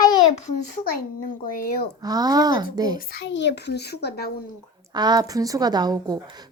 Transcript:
사이에 분수가 있는 거예요. 그래가지고 아, 네. 사이에 분수가 나오는 거예요. 아, 분수가 나오고.